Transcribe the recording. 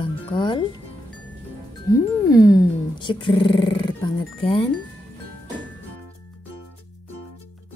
Kol. Seger banget kan?